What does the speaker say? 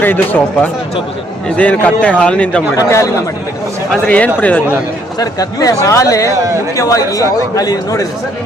ಇದು ಸೋಪ, ಇದೇನು ಕತ್ತೆ ಹಾಲಿನಿಂದ ಮಾಡಿ? ಕತ್ತೆ ಹಾಲಿಂದ ಮಾಡಿರ್ತಕ್ಕಂಥ. ಅಂದ್ರೆ ಏನು ಪ್ರಯೋಜನ? ಸರ್, ಕತ್ತೆ ಹಾಲೇ ಮುಖ್ಯವಾಗಿ ಅಲ್ಲಿ ನೋಡಿದ್ರೆ ಸರ್.